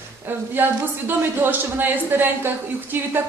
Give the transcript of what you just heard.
Я був свідомий того, що вона є старенька, і хотів і так.